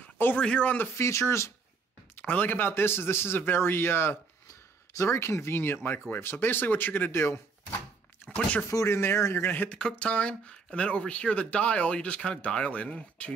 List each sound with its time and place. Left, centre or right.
0.0 s a sound: left
0.4 s speech: left
0.9 s speech: left
2.1 s speech: left
4.9 s speech: left
8.6 s speech: left
9.7 s speech: centre